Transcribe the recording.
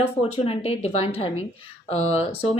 Fortune అంటే divine timing. So.